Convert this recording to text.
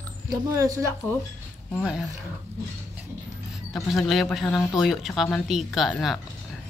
Damo na sila ko. Oo nga eh. Tapos naglagay pa siya ng toyo tsaka mantika na.